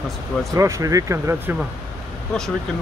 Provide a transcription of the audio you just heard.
Situacija. Prošli vikend recimo? Prošli vikend.